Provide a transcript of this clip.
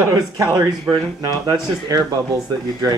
Thought it was calories burning. No, that's just air bubbles that you drank.